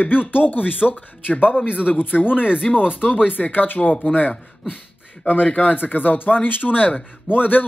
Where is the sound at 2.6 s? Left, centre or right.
Centre.